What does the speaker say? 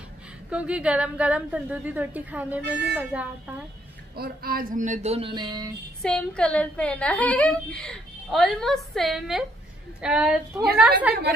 क्योंकि गरम गरम तंदूरी रोटी खाने में ही मज़ा आता है। और आज हमने दोनों ने सेम कलर पहना है, ऑलमोस्ट सेम है, थोड़ा सा।